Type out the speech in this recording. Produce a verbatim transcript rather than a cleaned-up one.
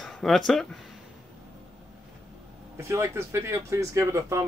That's it. If you like this video, please give it a thumbs